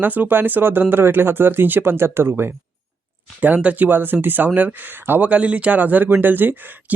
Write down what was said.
रुपये आणि सर्वात दर भेटले 7375 रुपये. त्यानंतरची बाजार समिती सावनेर, आवक आलेली 4000 क्विंटलची.